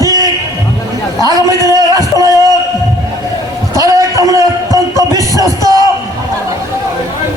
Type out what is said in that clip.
আগামী দিনের রাষ্ট্রনায়ক তারেক রহমানের অত্যন্ত বিশ্বস্ত।